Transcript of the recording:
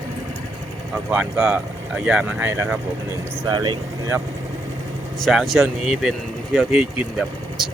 พ่อควานก็เอาหญ้ามาให้แล้วครับผมหนึ่งซาเล้งนะครับ ช้างเชือกนี้เป็นเชือกที่กินแบบ